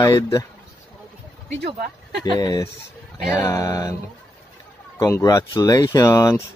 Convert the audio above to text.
Video ba? Yes. Ayan. Congratulations.